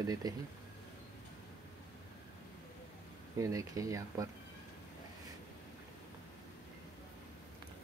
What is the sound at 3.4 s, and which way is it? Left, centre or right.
Speech, centre.